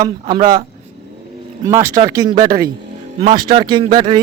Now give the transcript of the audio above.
আমরা master king battery.